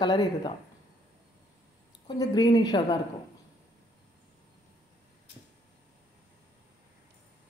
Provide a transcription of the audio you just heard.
Colour இதுதான், கொஞ்சம் க்ரீனிஷாக தான் இருக்கும்.